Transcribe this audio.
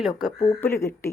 പൂപ്പൽ കെട്ടി.